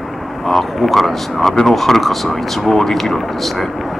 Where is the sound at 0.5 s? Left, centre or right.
Centre.